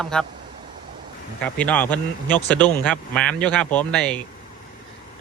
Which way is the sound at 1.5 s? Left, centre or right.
Centre.